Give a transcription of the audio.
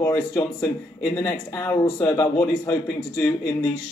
Boris Johnson in the next hour or so about what he's hoping to do in the